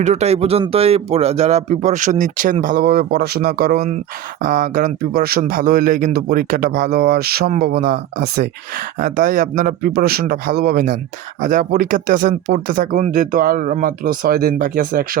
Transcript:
ভিডিওটা এই পর্যন্তই। যারা প্রিপারেশন নিচ্ছেন ভালোভাবে পড়াশোনা করুন, কারণ প্রিপারেশন ভালো হলে কিন্তু পরীক্ষাটা ভালো হওয়ার সম্ভাবনা আছে। তাই আপনারা প্রিপারেশনটা ভালোভাবে নেন। আর যারা পরীক্ষার্থী আছেন পড়তে থাকুন, যেহেতু আর মাত্র 6 দিন বাকি আছে, এক।